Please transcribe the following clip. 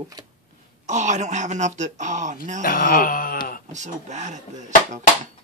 Oh, I don't have enough to... Oh, no. I'm so bad at this. Okay.